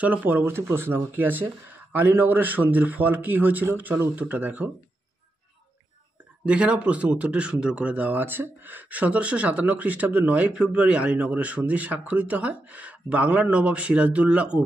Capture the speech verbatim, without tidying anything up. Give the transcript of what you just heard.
চলো পরবর্তী প্রশ্ন দেখো কী আছে, আলীনগরের সন্ধির ফল কি হয়েছিল? চলো উত্তরটা দেখো, দেখে নাও প্রশ্ন উত্তরটি সুন্দর করে দেওয়া আছে। সতেরোশো সাতান্ন খ্রিস্টাব্দে নয় ফেব্রুয়ারি আলীনগরের সন্ধি স্বাক্ষরিত হয়। বাংলার নবাব সিরাজদৌল্লা ও